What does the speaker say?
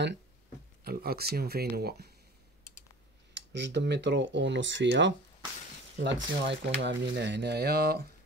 الاكسيون فين هو؟ 2.5 مترو فيها. l'action غيكونوا عاملينها هنايا.